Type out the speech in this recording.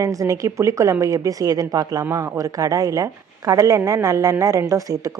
Friends, இன்றைக்கி புளிக்குழம்பு எப்படி செய்யுதுன்னு பார்க்கலாமா? ஒரு கடாயில் கடலெண்ணெய் நல்லெண்ணெய் ரெண்டும் சேர்த்துக்கோ.